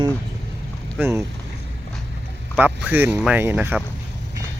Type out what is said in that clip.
เพิ่งปรับพื้นใหม่นะครับ